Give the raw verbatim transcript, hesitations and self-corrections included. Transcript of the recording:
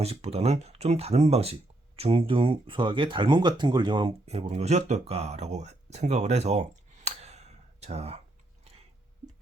방식보다는 좀 다른 방식, 중등 수학의 닮음 같은 걸 이용해 보는 것이 어떨까라고 생각을 해서, 자.